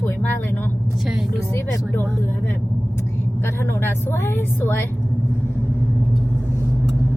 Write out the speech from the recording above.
สวยมากเลยเนาะ ใช่ ดูซิแบบโดดเหลือแบบ กับถนนอะสวยสวย。